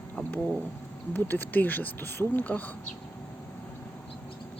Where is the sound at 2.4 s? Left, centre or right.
Left.